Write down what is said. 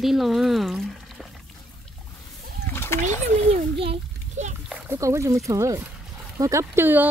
Đi lo. Tôi còn có gì mà sợ. Nó cấp chưa?